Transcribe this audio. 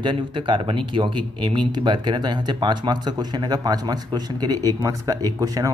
युक्त कार्बनिक यौगिक एमीन की बात करें तो यहाँ से 5 मार्क्स का क्वेश्चन है। 5 मार्क्स क्वेश्चन के लिए 1 मार्क्स का एक क्वेश्चन है।